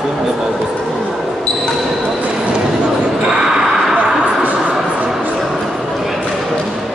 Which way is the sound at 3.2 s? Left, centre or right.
Centre.